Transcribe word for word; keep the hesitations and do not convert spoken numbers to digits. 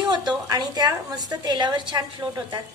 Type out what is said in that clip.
होतो आणि त्या मस्त तेलावर छान फ्लोट होतात.